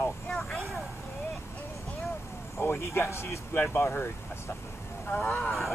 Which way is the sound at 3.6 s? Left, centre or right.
Left.